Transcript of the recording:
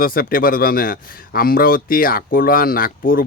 September Amravati, Akola, Nagpur.